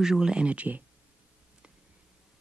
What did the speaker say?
Usual energy.